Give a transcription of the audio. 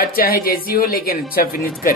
चाहे जैसी हो लेकिन अच्छा फिनिश करे।